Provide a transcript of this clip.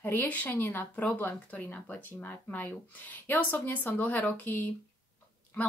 Riešenie na problém, ktorý na pleti majú. Ja osobne som dlhé roky mala